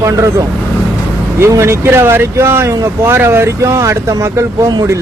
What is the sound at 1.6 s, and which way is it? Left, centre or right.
Speech, right.